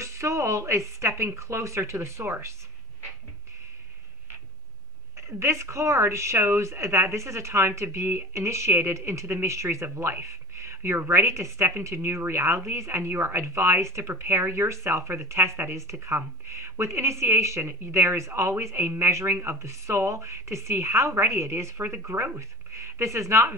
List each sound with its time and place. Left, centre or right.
0.0 s speech: right
5.4 s speech: right